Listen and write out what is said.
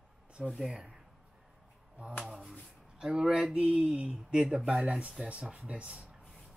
So there. I already did a balance test of this.